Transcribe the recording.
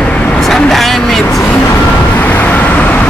Sa m ta renmen di.